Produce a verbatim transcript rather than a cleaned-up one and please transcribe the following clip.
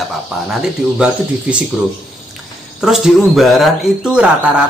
Apa-apa. Nanti diumbar itu di fisik, bro. Terus di umbaran itu rata-rata.